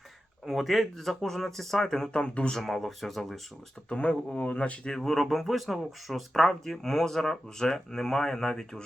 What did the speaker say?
От я заходжу на ці сайти, ну там дуже мало всього залишилось. Тобто ми, значить, робимо висновок, що справді Мозера вже немає навіть уже.